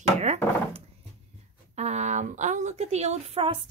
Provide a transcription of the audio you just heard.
Here. Oh, look at the old